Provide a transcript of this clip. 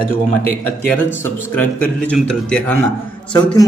જોવા માટે અત્યારે જ સબસ્ક્રાઇબ કરી લેજો મિત્રો. અત્યારે હાલના સૌથી.